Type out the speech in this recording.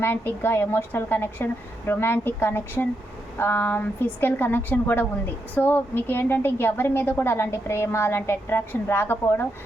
రొమాంటిక్గా emotional connection, romantic connection, physical connection కూడా ఉంది. So మీకు ఏంటంటే ఇంకెవరి మీద కూడా అలాంటి ప్రేమ, అలాంటి అట్రాక్షన్ రాకపోవడం.